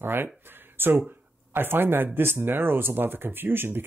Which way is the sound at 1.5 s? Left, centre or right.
Right.